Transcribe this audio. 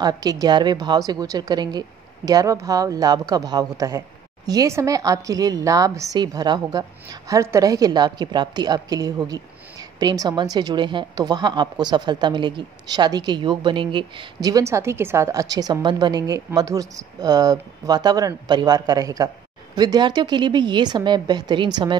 आपके 11वें भाव से गोचर करेंगे। 11वां भाव लाभ का भाव होता है। ये समय आपके लिए लाभ से भरा होगा। हर तरह के लाभ की प्राप्ति आपके लिए होगी। प्रेम संबंध से जुड़े हैं तो वहां आपको सफलता मिलेगी। शादी के योग बनेंगे, जीवन साथी के साथ अच्छे संबंध बनेंगे, मधुर वातावरण परिवार का रहेगा। विद्यार्थियों के लिए भी ये समय बेहतरीन समय।